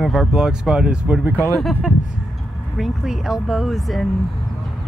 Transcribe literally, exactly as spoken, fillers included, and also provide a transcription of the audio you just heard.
Of our blog spot is, what do we call it? Wrinkly Elbows and